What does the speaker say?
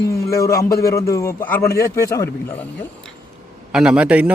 இல்லை ஒரு 50 பேர் வந்து ஆர்ப்பாட்டம் செய்ய பேசாமல் இருப்பீங்களா நீங்கள்? அண்ணா மற்ற இன்னும்.